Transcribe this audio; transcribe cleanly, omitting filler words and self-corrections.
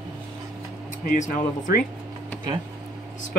He is now level 3. Okay.